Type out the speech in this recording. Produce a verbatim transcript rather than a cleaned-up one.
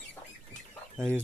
Jest.